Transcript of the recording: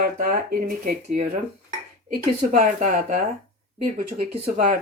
Bardağı irmik ekliyorum. 2 su bardağı da 1,5-2 su bardağı.